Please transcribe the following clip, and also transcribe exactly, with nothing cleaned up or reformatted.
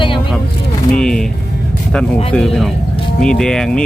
ครับ มี ท่านหูซื้อพี่น้อง มีแดงมี